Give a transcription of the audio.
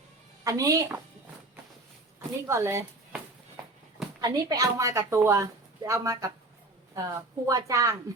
อันนี้ก่อนเลย อันนี้ไปเอามากับตัวไปเอามากับผู้ว่าจ้าง